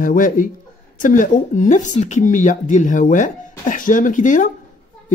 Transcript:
الهواء، تملأ نفس الكمية ديال الهواء أحجاما كي دايرة.